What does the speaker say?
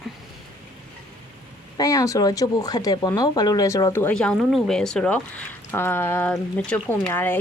ပန်းရောင်ဆိုတော့ကျွတ်ဖို့ခက်တယ်ပေါ့နော်။ဘာလို့လဲဆိုတော့သူအရောင်နုနုပဲဆိုတော့မကျွတ်ဖို့များတယ်။